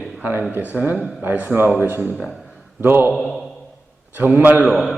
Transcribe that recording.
하나님께서는 말씀하고 계십니다. 너 정말로.